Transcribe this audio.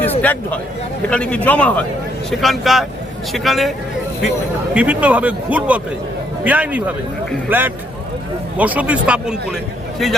স্ট্যাকড হয়, যেখানে কি জমা হয়, সেখানে বিভিন্নভাবে ঘুরপথে বেআইনিভাবে ফ্ল্যাট বসতি স্থাপন করে সেই।